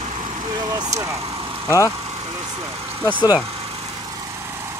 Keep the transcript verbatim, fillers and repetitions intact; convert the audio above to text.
这要不要试哈？啊？要不要试？那是了。